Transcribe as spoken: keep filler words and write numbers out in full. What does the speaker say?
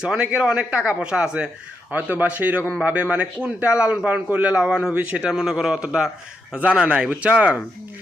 অনেকের অনেক টাকা পয়সা আছে, হয়তো বা সেই রকম ভাবে মানে কোনটা লালন পালন করলে লাভবান হবে সেটা মনে করো অতটা জানা নাই, বুঝছো?